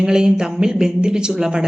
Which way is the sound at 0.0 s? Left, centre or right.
Centre.